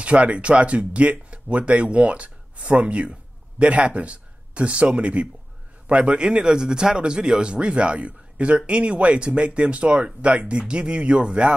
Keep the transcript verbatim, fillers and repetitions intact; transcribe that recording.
Try to try to get what they want from you. That happens to so many people, right? But in it, the title of this video is Revalue. Is there any way to make them start like to give you your value?